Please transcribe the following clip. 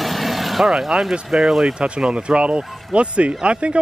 All right, I'm just barely touching on the throttle. Let's see, I think I